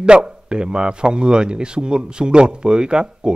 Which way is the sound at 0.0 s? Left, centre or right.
Right.